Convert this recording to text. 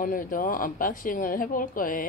오늘도 언박싱을 해볼 거예요.